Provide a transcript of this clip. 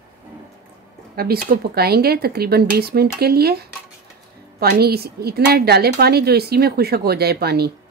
अब इसको पकाएंगे तकरीबन 20 मिनट के लिए। पानी इतना डालें पानी जो इसी में खुश्क हो जाए पानी।